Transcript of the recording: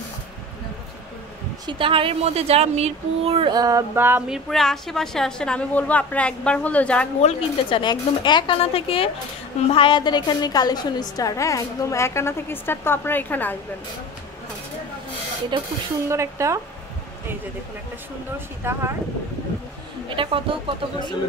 সীতাহারের মধ্যে যারা মিরপুর বা মিরপুরের আশেপাশে আসেন, আমি বলবো আপনারা একবার হলেও যারা গোল্ড কিনতে চান, একদম এক আনা থেকে ভাইয়াদের এখানে কালেকশন স্টার্ট। হ্যাঁ, একদম এক আনা থেকে স্টার্ট, তো আপনারা এখানে আসবেন। আচ্ছা, এটা খুব সুন্দর একটা, এই যে দেখুন একটা সুন্দর সীতাহার। এটা কত কত ভরি?